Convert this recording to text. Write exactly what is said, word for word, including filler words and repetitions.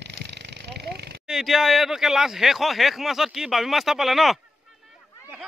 এতিয়া এইটোকে লাষ্ট শেষ শেষ মাছত কি বামী মাছ এটা পালে ন?